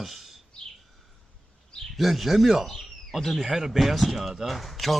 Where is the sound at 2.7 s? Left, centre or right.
Centre.